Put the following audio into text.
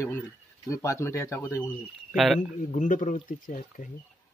येऊन गेले. तुम्ही 5 मिनिटं याच्या अगोदर येऊन गेले. गुंड प्रवृत्तीचे आहेत काही.